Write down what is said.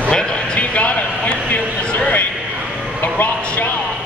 Redline 2 got of Winfield, Missouri, the Rock Shaw.